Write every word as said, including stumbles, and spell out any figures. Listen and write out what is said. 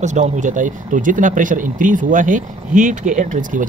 Down हो जाता है। तो जितना प्रेशर इंक्रीज हुआ है हीट के एंट्रेंस की वजह।